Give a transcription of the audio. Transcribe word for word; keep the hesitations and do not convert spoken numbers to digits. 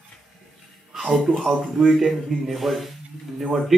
How to how to do it, and we never never did.